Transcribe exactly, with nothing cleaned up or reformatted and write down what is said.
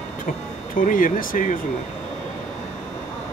Torun yerine seviyoruz onları.